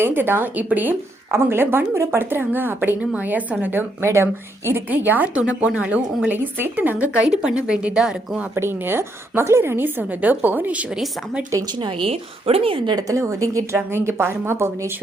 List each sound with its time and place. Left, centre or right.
0.1 s a woman's voice: right
1.3 s a woman's voice: right
3.0 s a woman's voice: right
4.0 s a woman's voice: right
4.9 s a woman's voice: right
6.2 s a woman's voice: right; by 8.4 s centre
8.5 s a woman's voice: right
10.8 s a woman's voice: centre
13.0 s a woman's voice: right
13.7 s a woman's voice: right